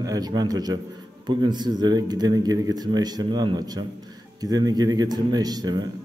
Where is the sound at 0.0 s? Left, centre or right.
Centre.